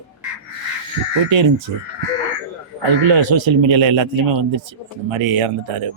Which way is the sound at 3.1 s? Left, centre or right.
Right.